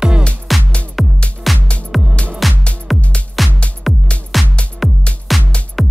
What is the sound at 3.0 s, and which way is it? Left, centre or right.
Music, left.